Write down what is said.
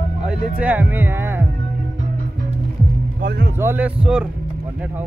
अहिले चाहिँ हामी यहाँ जलेश्वर भन्ने ठाउँ।